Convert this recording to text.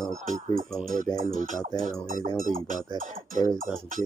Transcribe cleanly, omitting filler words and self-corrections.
Creep, creep on it, they know about that, on it, they don't think about that. Haters got some shit.